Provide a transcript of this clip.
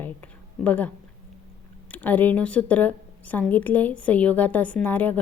बघा, रेणुसूत्र सांगितले, संयोगात असणाऱ्या.